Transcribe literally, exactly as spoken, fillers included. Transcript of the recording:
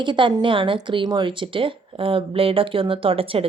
തന്നെയാണ് ക്രീം ഒഴിച്ചിട്ട് ബ്ലേഡൊക്കെ ഒന്ന് തുടച്ചെടുക്കുക.